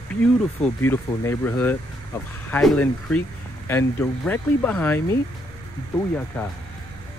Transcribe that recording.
Beautiful, beautiful neighborhood of Highland Creek, and directly behind me, Booyaka.